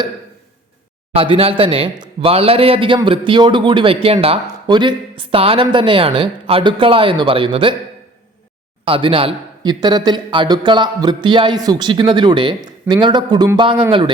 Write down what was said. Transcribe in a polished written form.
അതിനാൽ തന്നെ വളരെയധികം വൃത്തിയോടുകൂടി വയ്ക്കേണ്ട ഒരു സ്ഥാനം തന്നെയാണ് അടുക്കള എന്ന് പറയുന്നത്. അതിനാൽ ഇത്തരത്തിൽ അടുക്കള വൃത്തിയായി സൂക്ഷിക്കുന്നതിലൂടെ നിങ്ങളുടെ കുടുംബാംഗങ്ങളുടെ